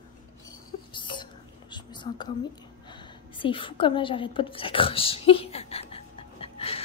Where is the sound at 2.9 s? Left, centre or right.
Centre.